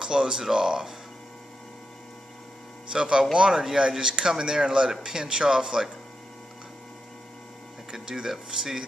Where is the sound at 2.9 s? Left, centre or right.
Centre.